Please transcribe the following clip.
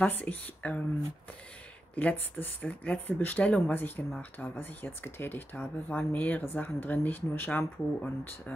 Was ich, die letzte Bestellung, was ich gemacht habe, was ich jetzt getätigt habe, waren mehrere Sachen drin, nicht nur Shampoo und